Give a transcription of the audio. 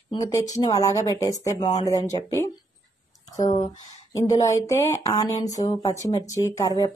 ఇంక తెచ్చినవి అలాగా పెట్టేస్తే బాగుండదని చెప్పి. సో ఇందులో అయితే ఆనియన్స్, పచ్చిమిర్చి, కరివేపాకు.